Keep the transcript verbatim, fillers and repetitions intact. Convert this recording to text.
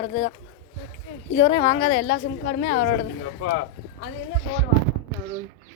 தான். இதுவரை வாங்காத எல்லா சிம் கார்டுமே அவரோடது. அது என்ன போர்டு?